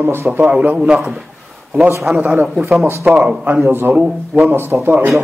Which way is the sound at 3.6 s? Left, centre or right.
Right.